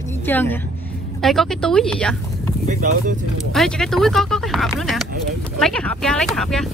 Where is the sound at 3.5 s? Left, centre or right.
Centre.